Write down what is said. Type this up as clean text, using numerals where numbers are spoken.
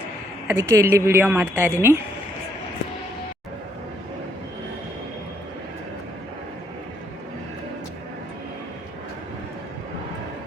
ಅದಕ್ಕೆ ಇಲ್ಲಿ ವಿಡಿಯೋ ಮಾಡ್ತಾಯಿದ್ದೀನಿ.